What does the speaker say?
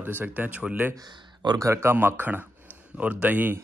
देख सकते हैं छोले और घर का माखन और दही।